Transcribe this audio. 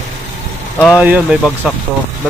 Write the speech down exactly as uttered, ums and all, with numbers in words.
Ah, yun, may bagsak to.